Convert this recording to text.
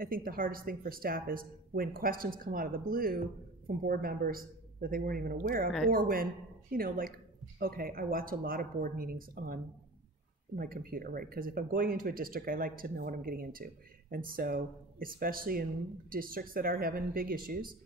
I think the hardest thing for staff is when questions come out of the blue from board members that they weren't even aware of, or when, you know, like, okay, I watch a lot of board meetings on my computer, right? Because if I'm going into a district, I like to know what I'm getting into. And so, especially in districts that are having big issues,